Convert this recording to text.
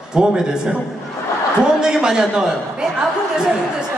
보험에 대해서요? 보험 얘기 많이 안 나와요. 네, 아, 그럼 됐어요, 그럼 됐어요.